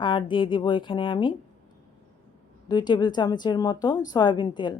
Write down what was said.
আর দিয়ে দিব এখানে আমি 2 টেবিল চামচের মতো সয়াবিন তেল।